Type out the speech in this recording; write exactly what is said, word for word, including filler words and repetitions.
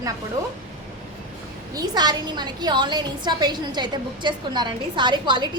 అప్పుడు ఈ సారీని మనకి online Insta page నుంచి అయితే బుక్ చేసుకున్నారండి. Sorry quality.